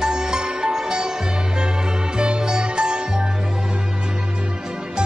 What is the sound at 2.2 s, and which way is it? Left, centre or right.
Music, right.